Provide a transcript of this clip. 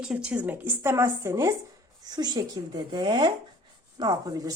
Şekil çizmek istemezseniz şu şekilde de ne yapabilirsiniz?